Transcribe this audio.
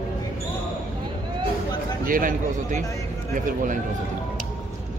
ये line cross होती या फिर वो लाइन क्रॉस होती।